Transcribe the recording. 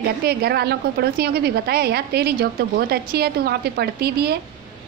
घर पे घर वालों को, पड़ोसियों को भी बताया, यार तेरी जॉब तो बहुत अच्छी है, तू वहाँ पे पढ़ती भी है।